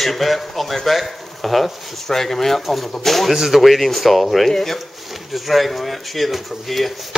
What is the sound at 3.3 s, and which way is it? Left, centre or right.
Speech, centre.